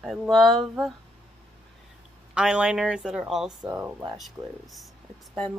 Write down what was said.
I love eyeliners that are also lash glues. It's been